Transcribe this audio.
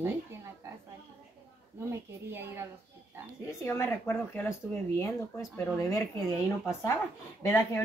Aquí en la casa no me quería ir al hospital. Sí, yo me recuerdo que yo la estuve viendo, pues, pero de ver que de ahí no pasaba, ¿verdad que yo